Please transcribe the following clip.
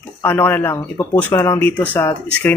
Ano ko na lang, ipopost ko na lang dito sa screen.